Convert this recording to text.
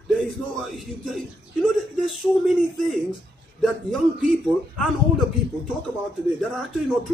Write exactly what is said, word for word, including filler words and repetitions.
There is no, uh, you, you know, there's so many things that young people and older people talk about today that are actually not true.